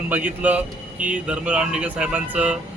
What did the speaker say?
बघितलं की धर्मवीर आनंद दिघे साहेबांचं.